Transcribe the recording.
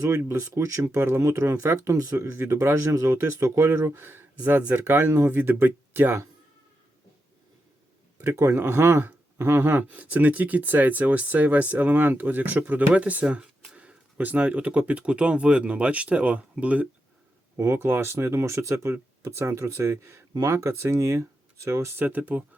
Блискучим перламутровим ефектом з відображенням золотистого кольору за дзеркального відбиття. Прикольно. Ага. Це не тільки цей, це ось цей весь елемент. От якщо продивитися, ось навіть отако під кутом видно, бачите? О, класно. Я думав, що це по центру цей мак, а це ні. Це ось це, типу.